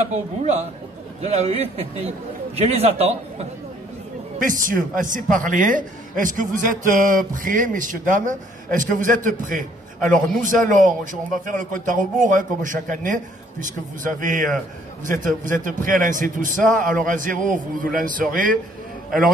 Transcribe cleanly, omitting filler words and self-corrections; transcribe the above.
Au bout, là, de la rue, je les attends. Messieurs, assez parlé. Est-ce que vous êtes prêts, messieurs, dames? Est-ce que vous êtes prêts? Alors on va faire le compte à rebours, hein, comme chaque année, puisque vous êtes prêts à lancer tout ça. Alors à zéro, vous lancerez. Alors.